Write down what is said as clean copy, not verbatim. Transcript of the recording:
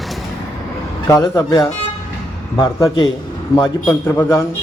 कालच आपल्या भारताचे माजी पंतप्रधान.